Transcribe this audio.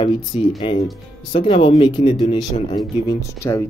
And it's talking about making a donation and giving to charity.